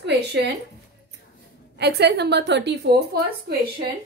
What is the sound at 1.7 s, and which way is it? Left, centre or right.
A woman's voice, right.